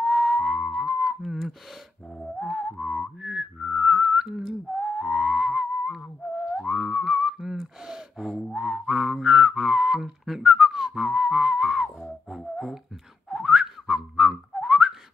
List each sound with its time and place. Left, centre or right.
0.0 s whistle: centre
2.4 s music: centre
3.2 s whistling: centre
6.4 s music: centre
7.3 s gasp: centre
7.8 s speech: centre
8.5 s a sound: centre
9.2 s whistling: centre
12.5 s beatboxing: centre
13.3 s whistling: centre
14.6 s whistle: centre